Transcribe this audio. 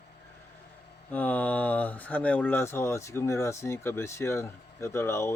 산에 올라서 지금 내려왔으니까 몇 시간, 8, 9,